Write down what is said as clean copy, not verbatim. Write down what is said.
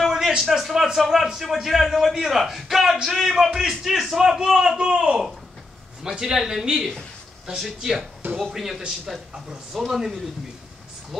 Вечно оставаться в рабстве материального мира? Как же им обрести свободу? В материальном мире даже те, кого принято считать образованными людьми, склонны